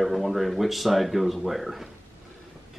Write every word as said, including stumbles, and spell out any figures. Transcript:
Ever wondering which side goes where.